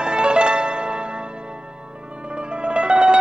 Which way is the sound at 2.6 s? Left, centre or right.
Right.